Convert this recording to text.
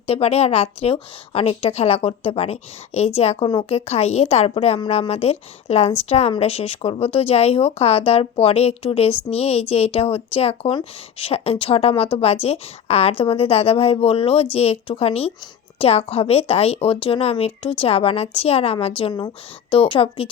পারে আর রাত্রেও অনেকটা খেলা করতে পারে। এই যে এখন ওকে খাইয়ে তারপরে আমরা আমাদের লাঞ্চটা আমরা শেষ করব। তো যাই হোক, খাওয়া দাওয়ার পরে একটু রেস্ট নিয়ে এই যে এটা হচ্ছে এখন 6টা মতো বাজে। আর তোমাদের দাদাভাই বলল যে একটুখানি চা খাবে, তাই ওর জন্য আমি একটু চা বানাচ্ছি আর আমার জন্য। তো সব কিছু।